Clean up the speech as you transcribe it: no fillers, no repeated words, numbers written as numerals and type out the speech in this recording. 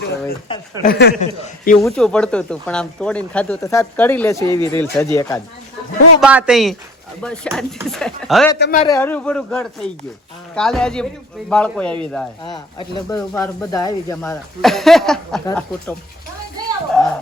એ ઊંચું પડતું હતું, પણ આમ તોડીને ખાધું તો સાત કરી લેશું એવી રીલ્સ હજી એકાદ. હું બાત અહીં. બસ શાંતિ છે. હવે તમારે હરુભરું ઘર થઈ ગયું. કાલે હજી બાળકો આવી જાય. હા, એટલે બધું મારું બધા આવી ગયા, મારા ઘર કુટુંબ.